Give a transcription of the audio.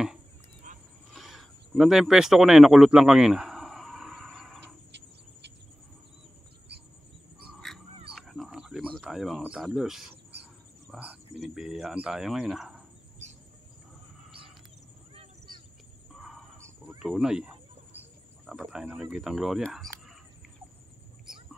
Ganda yung pesto ko na yun, nakulot lang kanina. Nakakalima na tayo mga toddlers. Ba, binibiyayaan tayo ngayon ah. Puro tunay. Wala pa tayo nakikitang gloria.